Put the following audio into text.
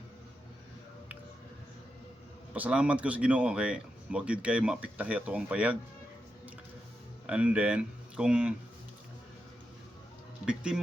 Pasalamat ko sa Ginoo kay wa gyud kay maapektahi ato ang payag. And then kung biktima.